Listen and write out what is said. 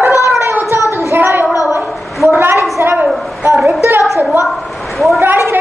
பெருமானுடைய உற்சவத்துக்கு செலவு எவ்வளவு? ஒரு நாளைக்கு செலவு எவ்வளவு? 2 லட்சம் ரூபா. ஒரு நாளைக்கு.